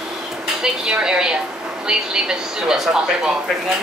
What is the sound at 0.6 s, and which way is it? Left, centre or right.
Speech, centre.